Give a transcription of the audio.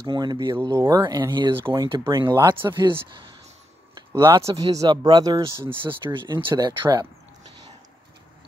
Going to be a lure, and he is going to bring lots of his brothers and sisters into that trap.